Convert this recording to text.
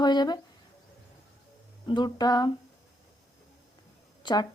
হয়ে যাবে, দুটা, চারটা।